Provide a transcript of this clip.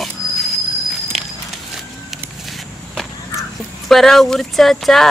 சூப்பரா உரிச்சாச்சா?